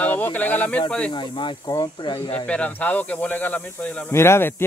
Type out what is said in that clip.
Vos que le hagas la milpa, dice. Hay más, compre ahí. Esperanzado que vos le hagas la milpa, dice la Blanca. Mira, ve,